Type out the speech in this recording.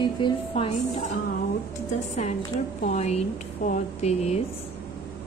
We will find out the center point for this.